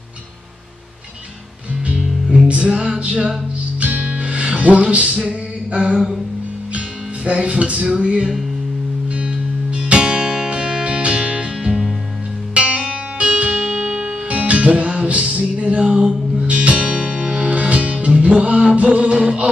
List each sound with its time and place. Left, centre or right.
2.0 s music: centre
2.4 s music: right
3.8 s music: right
7.2 s music: right
11.6 s music: centre
12.5 s music: right
19.1 s music: right